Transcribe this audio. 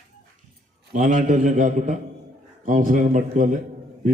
మాలాంటి వాళ్ళే కాకుండా కౌన్సిలర్ని పట్టుకోవాలి.